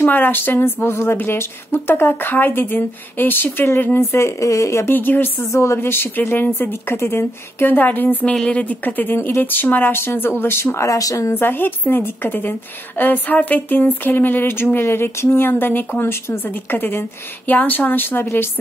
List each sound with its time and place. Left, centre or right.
0.0 s a woman's voice: left
4.4 s speech: left
4.8 s a woman's voice: left
5.4 s a woman's voice: left
10.9 s speech: left
11.3 s a woman's voice: left